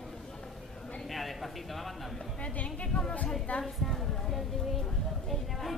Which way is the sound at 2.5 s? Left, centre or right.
Left.